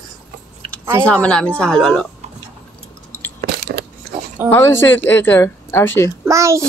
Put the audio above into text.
Sasama namin sa halo-halo. How is it, Aker? Archie? My.